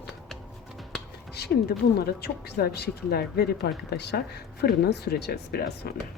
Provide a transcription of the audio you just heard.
Şimdi bunlara çok güzel bir şekiller verip arkadaşlar fırına süreceğiz biraz sonra.